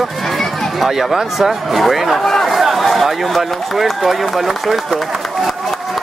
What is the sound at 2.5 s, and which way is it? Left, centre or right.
Speech, centre.